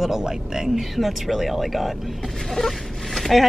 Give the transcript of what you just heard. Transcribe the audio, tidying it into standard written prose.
Little light thing, and that's really all I got. I had